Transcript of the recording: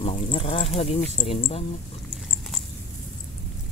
Mau nyerah lagi, ngeselin banget.